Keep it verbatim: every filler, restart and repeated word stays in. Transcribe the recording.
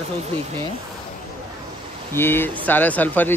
House देख रहे हैं, ये सारा सल्फर।